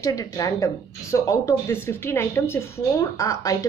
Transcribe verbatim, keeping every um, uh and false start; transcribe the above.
At random. So out of these fifteen items, if four uh, items